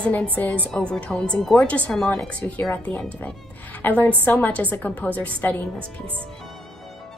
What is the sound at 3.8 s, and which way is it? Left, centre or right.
A woman's voice, left.